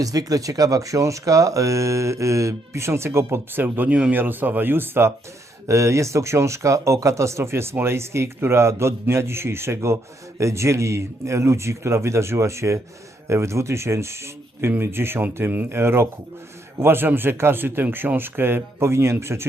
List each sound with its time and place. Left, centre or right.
0.0 s speech: right
5.6 s a man's voice: right